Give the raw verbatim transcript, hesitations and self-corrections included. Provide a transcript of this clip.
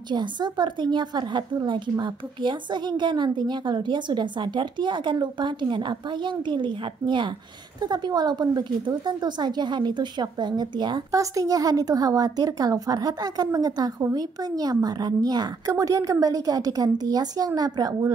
Ya, sepertinya Farhad tuh lagi mabuk ya, sehingga nantinya kalau dia sudah sadar dia akan lupa dengan apa yang dilihatnya. Tetapi walaupun begitu, tentu saja Han itu shock banget ya. Pastinya Han itu khawatir kalau Farhad akan mengetahui penyamarannya. Kemudian kembali ke adegan Tias yang nabrak Wulan.